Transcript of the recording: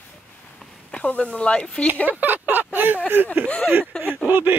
Holding the light for you. Well,